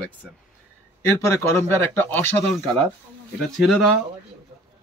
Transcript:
এরপরে কলম্বিয়ার একটা অসাধারণ কালার, এটা ছেলেরা।